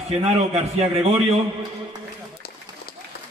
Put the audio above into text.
Genaro García Gregorio.